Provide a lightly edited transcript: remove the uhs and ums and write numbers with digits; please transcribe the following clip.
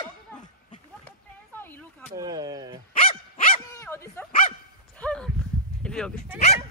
이렇게 빼서 이렇게 하는 거야. 네. 어디 있어? 애비 여기 있어.